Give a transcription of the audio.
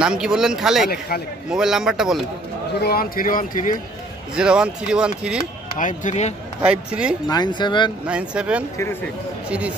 নাম কি বললেন? খালেক। খালেক। মোবাইল নাম্বারটা বলেন। 01313 01313 53 53 97 97 36। 3।